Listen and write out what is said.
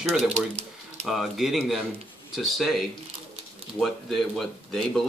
Sure that we're getting them to say what they believe.